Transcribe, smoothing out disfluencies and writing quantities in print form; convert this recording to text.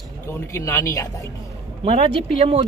कि उनकी नानी याद आएगी। महाराज जी, पीएम मोदी।